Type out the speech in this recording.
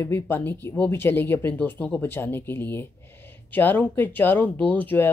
भी पानी की वो भी चलेगी अपने दोस्तों को बचाने के लिए। चारों के चारों दोस्त जो है।